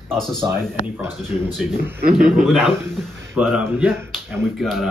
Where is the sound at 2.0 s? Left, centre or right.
Right.